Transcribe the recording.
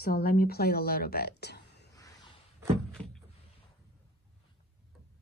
So let me play a little bit.